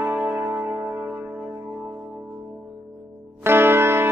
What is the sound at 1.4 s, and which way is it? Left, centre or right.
Music, right.